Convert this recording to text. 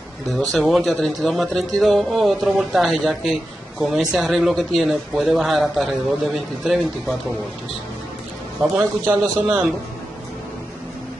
De 12 voltios a 32 más 32 o otro voltaje, ya que con ese arreglo que tiene puede bajar hasta alrededor de 23, 24 voltios. Vamos a escucharlo sonando.